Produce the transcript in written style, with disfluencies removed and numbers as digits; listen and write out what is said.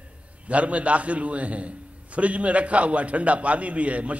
घर में दाखिल हुए हैं, फ्रिज में रखा हुआ ठंडा पानी भी है।